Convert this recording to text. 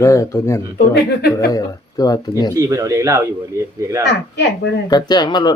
เด้อตัวเน้น ตัวเน้น ตัวใดวะตัวเน้น ที่เพิ่นเอาเลขเล่าอยู่บ่เลขเล่า อ่ะแจ้งไปเลย ก็แจ้งมาโลด